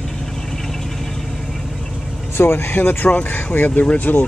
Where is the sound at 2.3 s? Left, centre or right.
Left.